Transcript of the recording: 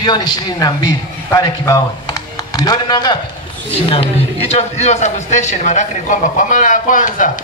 Bilioni 22 pale Kibaoni. Bilioni na ngapi? 22. Hiyo substation maana yake ni kwamba kwa mara ya kwanza.